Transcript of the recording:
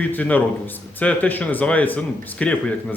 Народу. Це те, що називається, ну, скрепи, як називається.